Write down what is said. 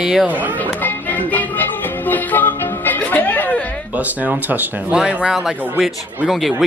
Yo. Bust down, touchdown. Flying around like a witch. We gonna get wicked.